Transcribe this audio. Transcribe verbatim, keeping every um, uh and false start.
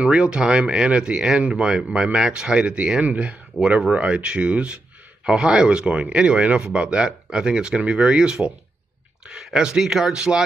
In real time and at the end, my, my max height at the end, whatever I choose, how high I was going. Anyway, enough about that. I think it's gonna be very useful. S D card slot.